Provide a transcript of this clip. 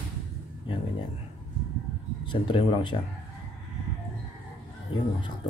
Yan, ganyan. Sentruhin mo lang siya. Yun, oh, sakto.